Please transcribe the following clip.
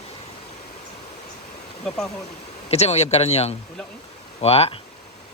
Bapahon. Kasi mo uyab karon yung. Wala eh. Wa.